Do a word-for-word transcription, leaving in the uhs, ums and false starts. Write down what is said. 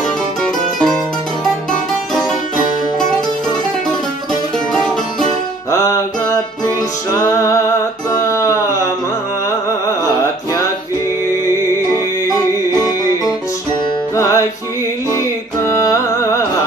Αγάπησα τα μάτια της, τα χειλικά.